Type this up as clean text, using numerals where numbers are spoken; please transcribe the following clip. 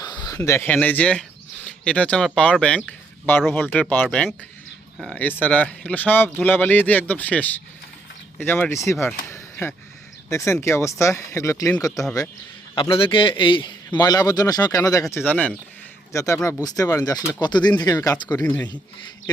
দেখেন এই যে এটা হচ্ছে আমার পাওয়ার ব্যাংক, 12 ভোল্টের পাওয়ার ব্যাংক। এছাড়া এগুলো সব ধুলাবালি দিয়ে একদম শেষ। এই যে আমার রিসিভার, হ্যাঁ দেখছেন কি অবস্থা, এগুলো ক্লিন করতে হবে। আপনাদেরকে এই ময়লা আবর্জনা সহ কেন দেখাচ্ছি জানেন? যাতে আপনারা বুঝতে পারেন যে আসলে কতদিন থেকে আমি কাজ করি নাই।